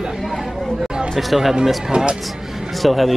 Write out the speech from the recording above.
They still have the Miss Potts. Still have